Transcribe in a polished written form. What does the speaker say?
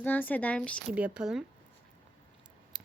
Dans edermiş gibi yapalım.